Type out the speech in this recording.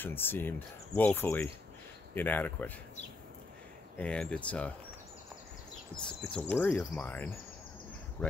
Seemed woefully inadequate. And it's a worry of mine.